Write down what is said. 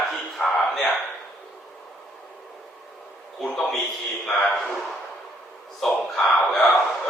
ธิษฐานเนี่ย คุณต้องมีทีมงานคุณ ส่งข่าวแล้ว